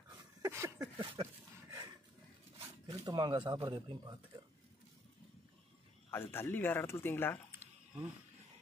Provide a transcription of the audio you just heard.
திருட்டு மாங்காய் சாப்பிட்றது எப்படின்னு பார்த்துக்க. அது தள்ளி வேற இடத்துல தீங்களா? ம்.